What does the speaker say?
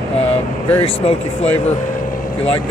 Very smoky flavor. If you like